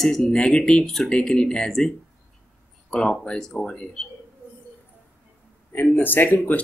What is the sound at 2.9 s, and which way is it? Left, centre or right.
Speech, centre.